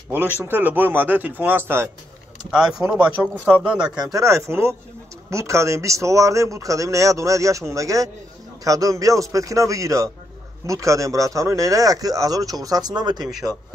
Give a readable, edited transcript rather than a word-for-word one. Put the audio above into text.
Боло штумте, любой модел телефон ҳастай. Айфоно бачаҳо гуфта буданд дар компютер, айфоно буд кардем, 20 овардем, буд кардем, ина як дона дигаш мондаге, кадом бия, успеть кина бигира. Буд кардем, братано, ина 1400 сум наметемиша.